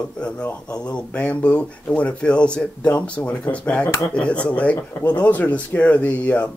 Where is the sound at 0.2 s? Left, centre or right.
Centre.